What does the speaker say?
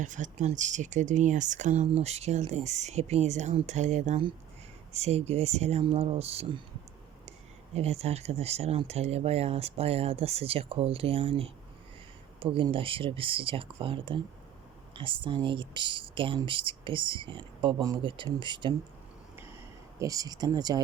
Fatma'nın Çiçekli Dünyası kanalına hoş geldiniz. Hepinize Antalya'dan sevgi ve selamlar olsun. Evet arkadaşlar, Antalya bayağı bayağı da sıcak oldu yani. Bugün de aşırı bir sıcak vardı. Hastaneye gitmiş gelmiştik biz. Yani babamı götürmüştüm. Gerçekten acayip.